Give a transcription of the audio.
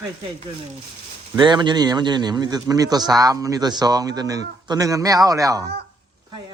ไปใส่ตัวหนึ่ง เด้มันอยู่นี่ มันอยู่นี่ มันมีตัวสาม มันมีตัวสอง มีตัวหนึ่ง ตัวหนึ่งมันแมวเอาแล้ว ไผเ